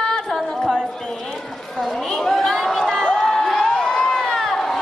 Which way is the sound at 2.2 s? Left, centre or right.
Centre.